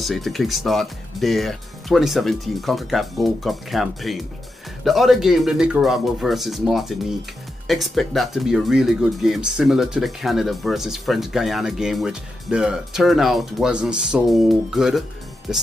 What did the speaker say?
To kickstart their 2017 CONCACAF Gold Cup campaign. The other game, the Nicaragua versus Martinique, expect that to be a really good game, similar to the Canada versus French Guiana game, which the turnout wasn't so good. The